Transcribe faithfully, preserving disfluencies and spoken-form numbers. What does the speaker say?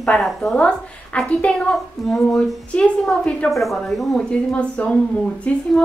Para todos. Aquí tengo muchísimo filtro, pero cuando digo muchísimo son muchísimos.